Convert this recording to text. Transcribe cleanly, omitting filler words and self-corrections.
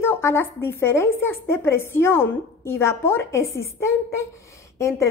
A las diferencias de presión y vapor existente entre